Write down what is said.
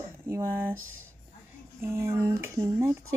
US and connect.